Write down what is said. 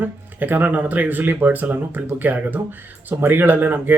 ಯಾಕಂದರೆ ನನ್ನ ಹತ್ರ ಯೂಶ್ವಲಿ ಬರ್ಡ್ಸ್ ಎಲ್ಲನೂ ಪ್ರೀ ಬುಕ್ಕೇ ಆಗೋದು. ಸೊ ಮರಿಗಳಲ್ಲೇ ನಮಗೆ.